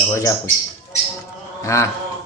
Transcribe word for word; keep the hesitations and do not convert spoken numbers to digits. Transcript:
हो जा खुश। हाँ।